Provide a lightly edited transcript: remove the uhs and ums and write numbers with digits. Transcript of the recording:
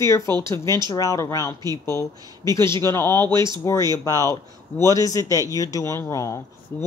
Fearful to venture out around people because you're going to always worry about what is it that you're doing wrong.